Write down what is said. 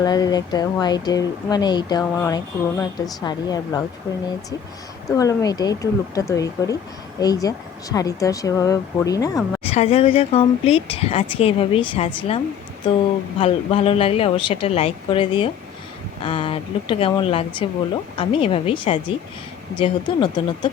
কালারের একটা হোয়াইটের, মানে এইটাও আমার অনেক পুরনো একটা শাড়ি আর ব্লাউজ পরে নিয়েছি। তো ভাবলাম এটাই একটু লুকটা তৈরি করি। এই যা শাড়ি তো আর সেভাবে পরি না। সাজা গোজা কমপ্লিট, আজকে এভাবেই সাজলাম। তো ভালো ভালো লাগলে অবশ্যই একটা লাইক করে দিও, আর লুকটা কেমন লাগছে বলো। আমি এভাবেই সাজি, যেহেতু নতুনত্ব।